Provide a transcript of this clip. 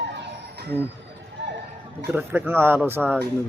Nag-reflect ang araw sa ano.